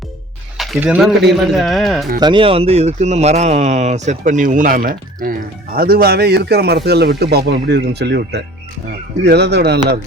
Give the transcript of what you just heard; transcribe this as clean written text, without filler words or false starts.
இது என்னன்னு கேட்டீங்கன்னாங்க, தனியாக வந்து இதுக்குன்னு மரம் செட் பண்ணி ஊனாம அதுவாகவே இருக்கிற மரத்துகளில் விட்டு பார்ப்போம் எப்படி இருக்குன்னு சொல்லி விட்டேன். இது எல்லாத்த விட நல்லா இருக்கு.